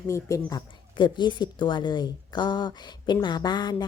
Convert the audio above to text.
มีเป็นแบบเกือบ 20 ตัวเลย ก็เป็นหมาบ้านนะ